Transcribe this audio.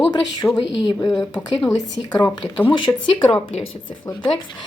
Добре, що ви і покинули ці краплі, тому що ці краплі, ось Цифлодекс,